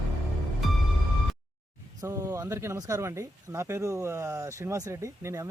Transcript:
So అందరికీ నమస్కారం అండి. నా పేరు శ్రీనివాస్ రెడ్డి. నేను